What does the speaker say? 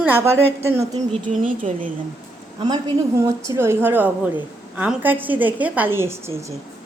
আবারও একটা নতুন ভিডিও নিয়ে চলে এলাম। আমার পিনু ঘুমোচ্ছিল ওই ঘরে অঘরে, আম কাটছি দেখে পালিয়ে এসছে। যে।